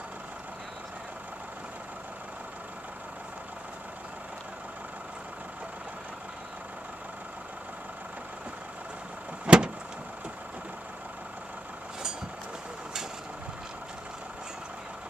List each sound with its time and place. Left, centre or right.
9.5 s vehicle: centre